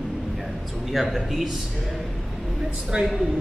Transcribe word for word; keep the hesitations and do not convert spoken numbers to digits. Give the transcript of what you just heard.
Yan. So we have the keys. Let's try to